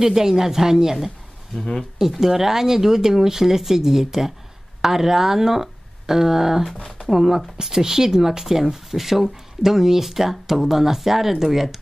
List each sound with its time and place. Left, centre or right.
0.0 s speech: centre
2.0 s speech: centre